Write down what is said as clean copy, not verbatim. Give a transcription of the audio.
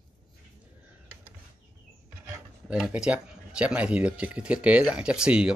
Đây là cái chép. Chép này thì được thiết kế dạng chép xì.